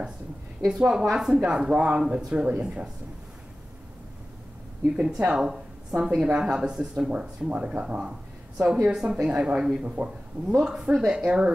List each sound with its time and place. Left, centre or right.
0.7 s a woman's voice: centre
4.9 s a woman's voice: centre